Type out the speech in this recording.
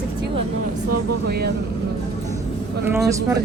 Хотіла, але слава Богу, я ну, Ну, вже.